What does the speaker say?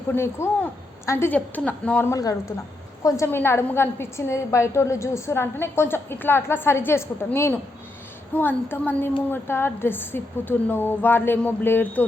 ఇప్పుడు నీకు అంటే చెప్తున్నా, నార్మల్గా అడుగుతున్నా, కొంచెం ఈ నడుము కనిపించింది బయట వాళ్ళు చూస్తుర్రు అంటేనే కొంచెం ఇట్లా అట్లా సరి చేసుకుంటాను నేను. నువ్వు అంతమంది ముంగట డ్రెస్ ఇప్పుతున్నావు, వాళ్ళేమో బ్లేడ్తో.